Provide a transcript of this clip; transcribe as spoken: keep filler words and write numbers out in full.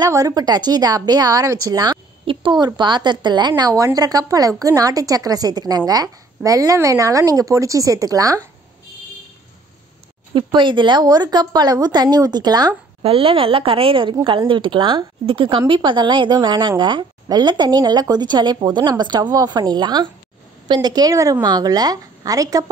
நல்லா வறுப்பட்டாச்சு. இதை அப்படியே ஆற வச்சிடலாம். இப்போ ஒரு பாத்திரத்தில் நான் ஒன்றரை கப் அளவுக்கு நாட்டு சர்க்கரை சேர்த்துக்கினேங்க. வெல்லம் வேணாலும் நீங்கள் பொடிச்சு சேர்த்துக்கலாம். இப்போ இதில் ஒரு கப் அளவு தண்ணி ஊற்றிக்கலாம். வெல்லம் நல்லா கரையிற வரைக்கும் கலந்து விட்டுக்கலாம். இதுக்கு கம்பி பதம்லாம் எதுவும் வேணாங்க. வெள்ளை தண்ணி நல்லா கொதிச்சாலே போதும். நம்ம ஸ்டவ் ஆஃப் பண்ணிடலாம். இப்போ இந்த கேழ்வரகு மாவில் அரை கப்